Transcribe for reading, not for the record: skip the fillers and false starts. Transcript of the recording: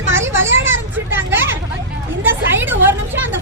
மாதிரி விளையாட ஆரம்பிச்சுட்டாங்க. இந்த சைடு ஒரு நிமிஷம் அந்த.